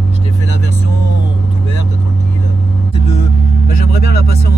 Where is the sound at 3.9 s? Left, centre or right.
Left.